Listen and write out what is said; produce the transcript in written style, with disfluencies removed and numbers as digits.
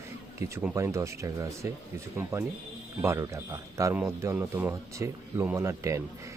কিছু কোম্পানি 10 টাকা আছে, কিছু কোম্পানি 12 টাকা। তার মধ্যে অন্যতম হচ্ছে লোমানা 10।